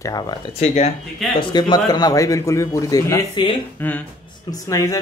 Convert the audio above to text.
क्या बात है, ठीक है। ठीक है, तो स्किप मत करना भाई, बिल्कुल भी पूरी देखना। ये सेल स्नाइजर।